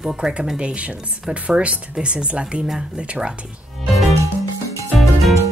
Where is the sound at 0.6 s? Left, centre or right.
Right.